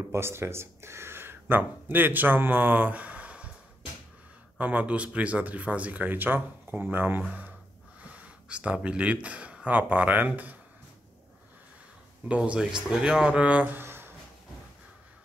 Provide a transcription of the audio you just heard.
Păstrez. Da, deci am adus priza trifazică aici, cum mi-am stabilit, aparent. Doză exterioară.